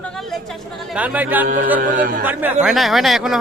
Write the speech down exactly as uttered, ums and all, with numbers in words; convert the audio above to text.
হয় নাই, হয় নাই এখনো।